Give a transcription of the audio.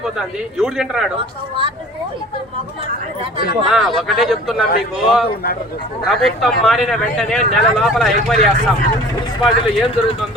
పోతుంది, ఎవడు తింటున్నాడు? ఒకటే చెప్తున్నాం మీకు, ప్రభుత్వం మారిన వెంటనే నెల లోపల ఎంక్వైరీ చేస్తాం. మున్సిపాలిటీలో ఏం జరుగుతుందో.